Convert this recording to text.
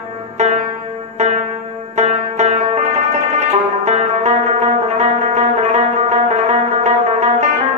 (no speech)